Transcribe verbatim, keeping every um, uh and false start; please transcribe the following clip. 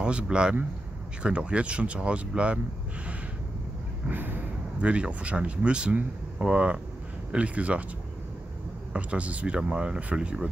Hause bleiben. Ich könnte auch jetzt schon zu Hause bleiben. Werde ich auch wahrscheinlich müssen, aber ehrlich gesagt, auch das ist wieder mal eine völlig